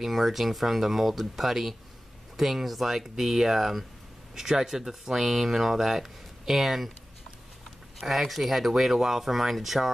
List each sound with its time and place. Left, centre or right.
0.0 s speech: centre
8.0 s speech: centre